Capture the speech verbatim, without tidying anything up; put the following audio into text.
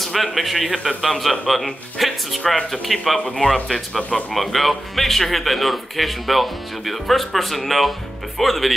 Event, make sure you hit that thumbs up button, hit subscribe to keep up with more updates about Pokemon Go. Make sure you hit that notification bell so you'll be the first person to know before the video.